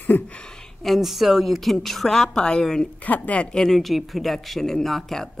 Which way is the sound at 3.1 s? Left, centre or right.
Left.